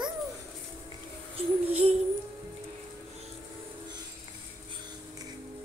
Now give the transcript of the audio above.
Nhìn.